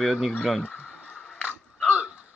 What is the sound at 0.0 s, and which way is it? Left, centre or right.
Speech, centre.